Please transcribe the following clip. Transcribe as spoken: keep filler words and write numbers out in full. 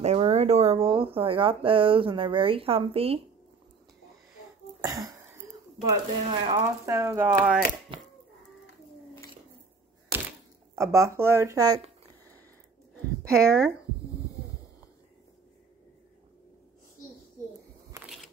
They were adorable, so I got those, and they're very comfy. But then I also got a buffalo check pair.